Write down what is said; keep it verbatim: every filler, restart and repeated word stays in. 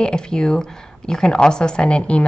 If you, you can also send an email.